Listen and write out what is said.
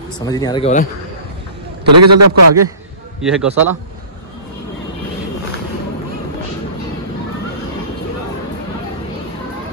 समझ नहीं आ रहा क्या हो रहा है। तो लेके चलते हैं आपको आगे। ये है गौशाला।